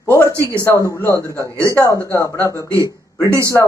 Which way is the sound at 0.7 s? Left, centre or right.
Left.